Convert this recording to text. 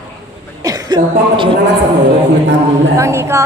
จะต้องเป็นคนน่ารักเสมอโอเคตามนี้แหละ ตอนนี้ก็